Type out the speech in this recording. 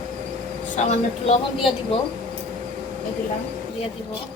সামান্য একটু লবণ দিয়ে দিব, দিয়ে দিলাম, দিয়ে দিব।